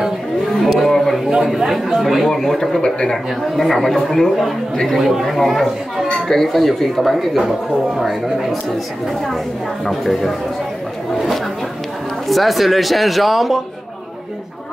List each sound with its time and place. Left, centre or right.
0.5 s a sound: centre
1.7 s speech: centre
2.2 s speech: centre
2.8 s speech: centre
3.5 s speech: centre
9.8 s speech: centre
12.3 s speech: centre